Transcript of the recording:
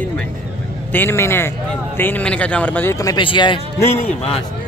3 महीने। 3 महीने, 3 महीने का जानवर। मजीद कमी पेशी है? नहीं, बस।